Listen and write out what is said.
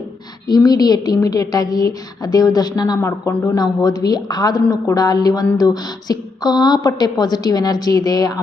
ಇಮಿಡಿಯೇಟಾಗಿ ದೇವ್ರ ದರ್ಶನನ ಮಾಡಿಕೊಂಡು ನಾವು ಹೋದ್ವಿ. ಆದ್ರೂ ಕೂಡ ಅಲ್ಲಿ ಒಂದು ಸಿಕ್ಕಾಪಟ್ಟೆ ಪಾಸಿಟಿವ್ ಎನರ್ಜಿ ಇದೆ.